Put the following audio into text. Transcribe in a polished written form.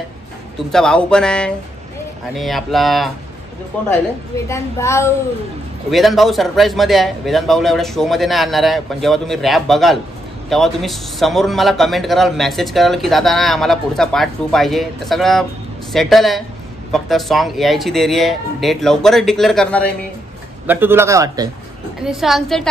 तुमचा भाऊ पण आहे आणि आपला अजून कोण राहिले? वेदांत भाऊ. वेदांत भाऊ सरप्राईजमध्ये आहे. वेदांत भाऊला एवढ्या शोमध्ये नाही आणणार आहे, पण जेव्हा तुम्ही रॅप बघाल तेव्हा तुम्ही समोरून मला कमेंट कराल, मेसेज कराल की दादा नाही, आम्हाला पुढचा पार्ट 2 पाहिजे. तर सगळं सेटल आहे, फक्त सॉन्ग यायची देरी आहे. डेट लवकरच डिक्लेअर करणार आहे मी. गट्टू, तुला काय वाटतंय? आणि सॉंगचं.